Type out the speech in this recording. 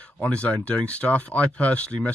on his own doing stuff. I personally